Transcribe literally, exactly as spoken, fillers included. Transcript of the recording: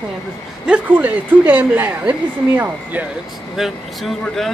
This cooler is too damn loud. It pissing me off. Yeah, it's then as soon as we're done.